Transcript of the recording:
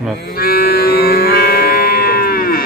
Chiqmabdi.